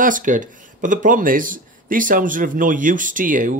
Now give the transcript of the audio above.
That's good. But the problem is, these sounds are of no use to you.